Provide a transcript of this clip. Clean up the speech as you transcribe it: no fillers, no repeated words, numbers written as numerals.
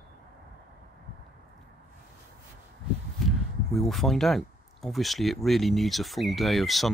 We will find out. Obviously it really needs a full day of sun.